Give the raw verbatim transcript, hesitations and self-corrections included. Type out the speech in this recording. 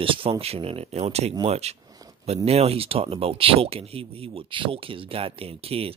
Dysfunction in it. It don't take much. But now he's talking about choking. He, he would choke his goddamn kids.